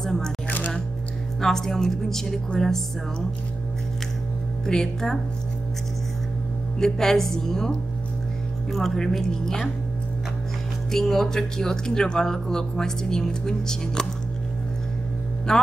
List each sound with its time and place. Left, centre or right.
0.0 s single-lens reflex camera: centre
0.5 s music: left
1.4 s speech: centre
4.6 s speech: centre
6.8 s speech: centre
8.7 s speech: centre
10.9 s speech: centre
15.5 s speech: centre